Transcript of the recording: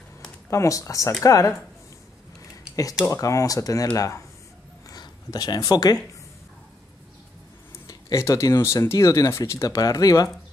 Vamos a sacar esto. Acá vamos a tener la pantalla de enfoque. Esto tiene un sentido, tiene una flechita para arriba.